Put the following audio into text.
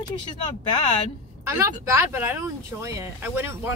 She's not bad. I'm not bad, but I don't enjoy it. I wouldn't want.